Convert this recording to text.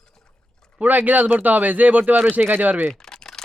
পুরো গিলাস ভরতে হবে, যে ভরতে পারবে সে খাইতে পারবে।